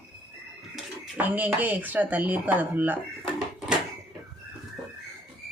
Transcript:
எங்கெங்கே எக்ஸ்ட்ரா தள்ளி இருக்கோ அதை ஃபுல்லாக.